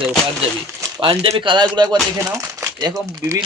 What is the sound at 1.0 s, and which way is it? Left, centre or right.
Speech, right.